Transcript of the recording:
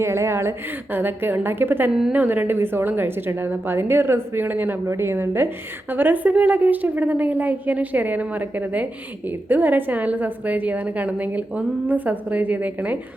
ഇളയാൾ അതൊക്കെ ഉണ്ടാക്കിയപ്പോൾ തന്നെ 1-2 പീസോളം കഴിച്ചിട്ടുണ്ടായിരുന്നു. അപ്പോൾ അതിന്റെ ഒരു റെസിപ്പി കൂടെ ഞാൻ അപ്ലോഡ് ചെയ്യുന്നുണ്ട്. അപ്പോൾ റെസിപ്പികളൊക്കെ ഇഷ്ടപ്പെടുന്നുണ്ടെങ്കിൽ ലൈക്ക് ചെയ്യാനും ഷെയർ ചെയ്യാനും മറക്കരുത്. ഇതുവരെ ചാനൽ സബ്സ്ക്രൈബ് ചെയ്യാതാണ് കാണുന്നെങ്കിൽ ഒന്ന് സബ്സ്ക്രൈബ് ചെയ്തേക്കണേ.